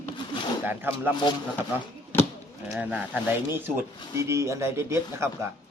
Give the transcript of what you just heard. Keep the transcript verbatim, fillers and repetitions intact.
วิธีการทำลำบมนะครับเนาะ เอ่อน่ะท่านใดมีสูตรดีๆ อันใดเด็ดๆนะครับก็